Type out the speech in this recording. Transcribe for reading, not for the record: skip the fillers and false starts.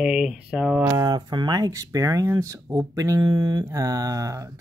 Okay, so from my experience, opening the